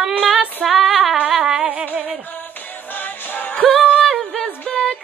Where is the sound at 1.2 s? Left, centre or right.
Centre.